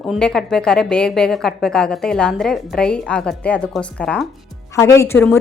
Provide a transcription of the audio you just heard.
ಉಂಡೆ ಕಟ್ಟಬೇಕಾದ್ರೆ ಬೇಗ ಬೇಗ ಕಟ್ಟಬೇಕಾಗತ್ತೆ, ಇಲ್ಲಾಂದರೆ ಡ್ರೈ ಆಗುತ್ತೆ, ಅದಕ್ಕೋಸ್ಕರ. ಹಾಗೆ ಈ ಚುರುಮುರಿ.